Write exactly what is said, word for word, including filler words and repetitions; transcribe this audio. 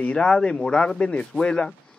Irá a demorar Venezuela.